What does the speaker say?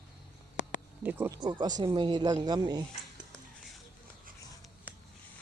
Likot ko kasi may langgam eh.